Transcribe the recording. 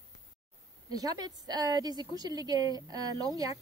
Ich habe jetzt diese kuschelige Longjacke.